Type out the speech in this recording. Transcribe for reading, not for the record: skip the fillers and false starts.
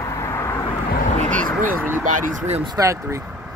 I mean, these rims, when you buy these rims factory,